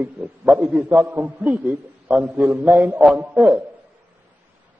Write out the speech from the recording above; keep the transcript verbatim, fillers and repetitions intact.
But it is not completed until man on earth.